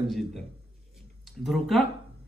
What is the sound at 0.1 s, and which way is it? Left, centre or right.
A man's voice, centre.